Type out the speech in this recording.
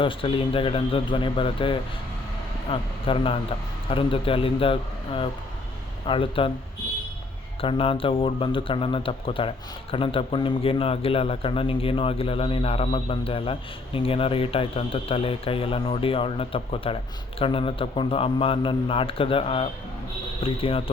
ಅಷ್ಟರಲ್ಲಿ ಹಿಂದೆಗಡೆಯಿಂದ ಧ್ವನಿ ಬರುತ್ತೆ, ಕರ್ಣ ಅಂತ. ಅರುಂಧತಿ ಅಲ್ಲಿಂದ ಅಳುತ್ತಾ ಕರ್ಣ ಅಂತ ಓಡಿ ಬಂದು ಕರ್ಣನ ತಪ್ಕೋತಾಳೆ. ಕರ್ಣನ ತಪ್ಕೊಂಡು, ನಿಮಗೇನು ಆಗಿಲ್ಲ ಅಲ್ಲ ಕರ್ಣ, ನಿಂಗೇನೂ ಆಗಿಲ್ಲಲ್ಲ, ನೀನು ಆರಾಮಾಗಿ ಬಂದೆ ಅಲ್ಲ, ನಿಂಗೇನಾರು ಏಟಾಯ್ತಾ ಅಂತ ತಲೆ ಕೈ ಎಲ್ಲ ನೋಡಿ ಅವಳನ್ನ ತಪ್ಕೋತಾಳೆ. ಕರ್ಣನ ತಪ್ಕೊಂಡು ಅಮ್ಮ ಅನ್ನೋ ನಾಟಕದ ಪ್ರೀತಿನ.